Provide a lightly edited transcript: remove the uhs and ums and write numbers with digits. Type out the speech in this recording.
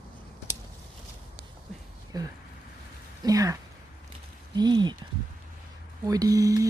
เออ นี่ค่ะ นี่ โอ้ยดี